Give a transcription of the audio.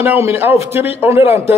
Min Auf 310.